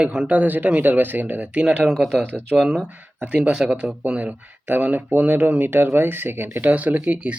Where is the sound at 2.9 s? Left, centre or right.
Right.